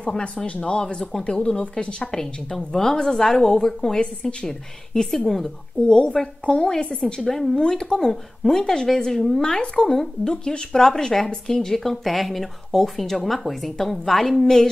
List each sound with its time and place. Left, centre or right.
0.5 s speech: left
1.2 s speech: left; by 4.0 s centre
4.0 s speech: left
5.1 s a woman's voice: centre
5.8 s speech: left
7.2 s speech: centre
7.5 s speech: centre
9.4 s speech: left